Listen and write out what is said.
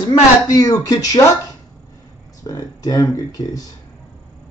Matthew Tkachuk. It's been a damn good case.